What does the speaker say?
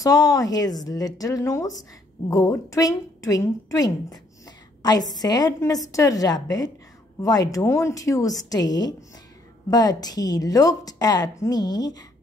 Saw his little nose go twink, twink, twink. I said, "Mr. Rabbit, why don't you stay?" But he looked at me.